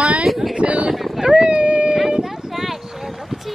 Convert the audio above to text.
1, 2, 3.